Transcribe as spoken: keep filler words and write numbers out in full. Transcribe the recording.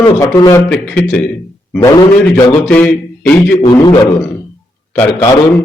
ঘটনার প্রেক্ষিতে মননের জগতে এই যে অনুরণন, তার কারণ।